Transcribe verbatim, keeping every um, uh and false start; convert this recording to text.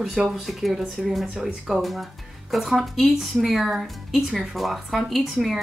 Voor de zoveelste keer dat ze weer met zoiets komen. Ik had gewoon iets meer, iets meer verwacht. Gewoon iets meer.